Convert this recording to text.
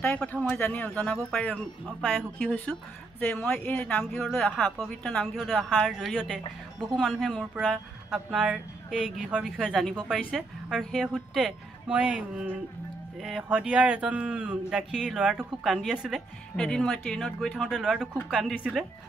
এটাই কথা মই জনাব পাই সুখী হৈছোঁ যে মই এই নামগৃহলৈ অহা, পবিত্ৰ নামগৃহলৈ অহাৰ জৰিয়তে বহু মানুহে মোৰ পৰা আপোনাৰ এই গৃহৰ বিষয়ে জানিব পাৰিছে। আৰু সেই সূত্ৰে মই শদিয়াৰ এজন দাসী ল'ৰাটো খুব কান্দি আছিলে। এদিন মই ট্ৰেইনত গৈ থাকোঁতে ল'ৰাটো খুব কান্দিছিলে।